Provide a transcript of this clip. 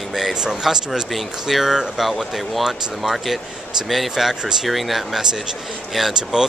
Made, from customers being clearer about what they want to the market, to manufacturers hearing that message, and to both.